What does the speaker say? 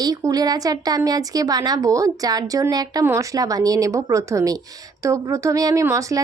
এই কুলের আচারটা আমি আজকে বানাবো, যার জন্য একটা মশলা বানিয়ে নেব প্রথমে। তো প্রথমে আমি মশলা